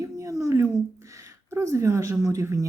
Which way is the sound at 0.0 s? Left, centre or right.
Right.